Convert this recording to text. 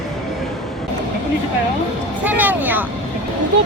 몇 분이실까요? 3명이요.